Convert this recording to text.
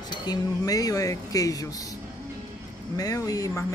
Aqui no meio é queijos, mel e marmelada.